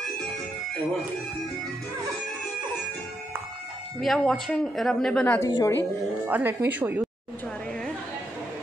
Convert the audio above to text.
We are watching रब ने बना दी जोड़ी और let me show you. जा रहे हैं।